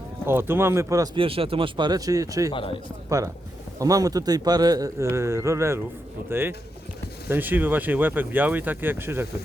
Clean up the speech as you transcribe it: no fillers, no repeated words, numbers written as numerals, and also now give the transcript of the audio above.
O, tu mamy po raz pierwszy, a to masz parę, czy Para jest. Para. O, mamy tutaj parę rollerów tutaj. Ten siwy właśnie łepek biały i taki jak krzyżak tutaj.